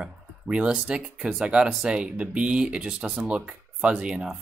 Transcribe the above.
realistic, because I gotta say, the bee, it just doesn't look fuzzy enough.